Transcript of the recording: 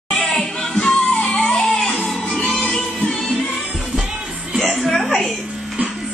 That's right.